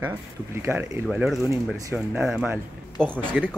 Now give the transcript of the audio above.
Duplicar el valor de una inversión, nada mal. Ojo, si querés